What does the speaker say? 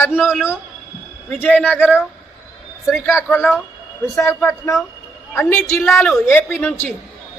కర్నూలు, విజయనగరం, శ్రీకాకుళం, విశాఖపట్నం, అన్ని జిల్లాలు ఏపీ నుంచి.